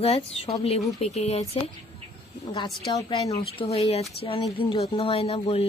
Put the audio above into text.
গাছ সব লেবু পেকে গেছে, গাছটাও প্রায় নষ্ট হয়ে যাচ্ছে, অনেকদিন যত্ন হয় না বললে।